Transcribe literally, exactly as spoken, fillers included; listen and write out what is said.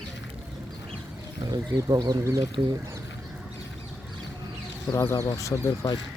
যে ভবনগুলোতে রাজা বাদশাদের।